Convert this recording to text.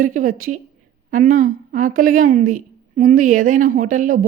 వచ్చి, అన్నా ఆకలిగా ఉంది, ముందు ఏదైనా హోటల్లో.